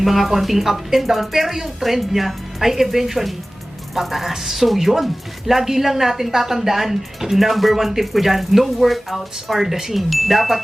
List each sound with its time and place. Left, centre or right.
0.0 s a woman's voice: centre
9.6 s speech: centre